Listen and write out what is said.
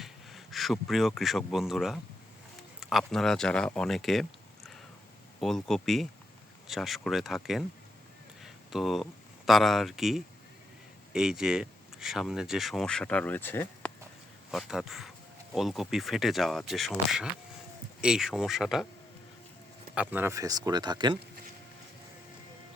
সুপ্রিয় কৃষক বন্ধুরা, আপনারা যারা অনেকে ওলকপি চাষ করে থাকেন, তো তারা আর কি এই যে সামনে যে সমস্যাটা রয়েছে, অর্থাৎ ওলকপি ফেটে যাওয়ার যে সমস্যা, এই সমস্যাটা আপনারা ফেস করে থাকেন।